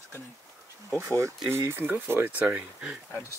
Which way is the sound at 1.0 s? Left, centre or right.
Right.